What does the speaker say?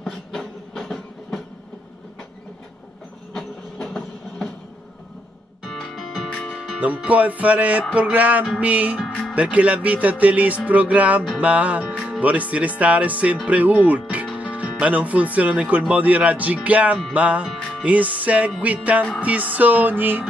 Non puoi fare programmi perché la vita te li sprogramma. Vorresti restare sempre Hulk, ma non funzionano in quel modo i raggi gamma. Insegui tanti sogni.